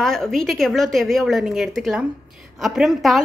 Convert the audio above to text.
வீட்டுக்கு எவ்வளோ தேவையோ அவ்வளோ நீங்கள் எடுத்துக்கலாம். அப்புறம்.